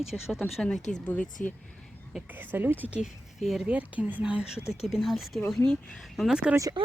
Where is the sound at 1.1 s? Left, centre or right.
Left.